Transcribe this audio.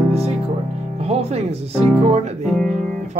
The C chord. The whole thing is a C chord, the